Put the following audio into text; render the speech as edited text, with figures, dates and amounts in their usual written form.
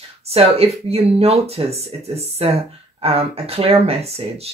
So if you notice, it is a clear message.